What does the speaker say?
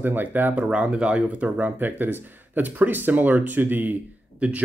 Like that, but around the value of a third round pick that's pretty similar to the